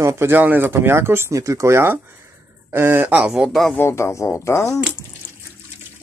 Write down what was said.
Odpowiedzialny za tą jakość, nie tylko ja. A, woda, woda, woda.